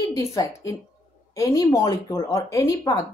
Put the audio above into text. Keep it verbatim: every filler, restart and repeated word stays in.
Defect in any molecule or any pathway.